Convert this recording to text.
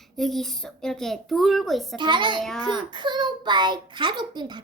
여기 이렇게 돌고 있었던 거예요. 다른 그 큰 오빠의 가족들은 다.